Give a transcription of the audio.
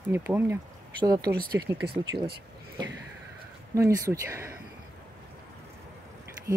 Не помню. Что-то тоже с техникой случилось. Но не суть.